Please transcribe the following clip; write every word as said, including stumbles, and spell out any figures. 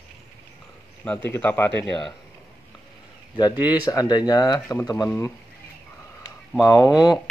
Nanti kita panen ya. Jadi seandainya teman-teman mau.